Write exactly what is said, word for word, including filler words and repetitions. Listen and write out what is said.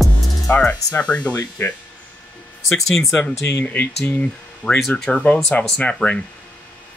All right, snap ring delete kit. sixteen, seventeen, eighteen Razor turbos have a snap ring.